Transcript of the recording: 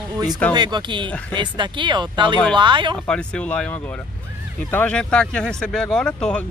O escorrego aqui, esse daqui, ó, tá ali o Lion. Apareceu o Lion agora. Então a gente tá aqui a receber agora, tô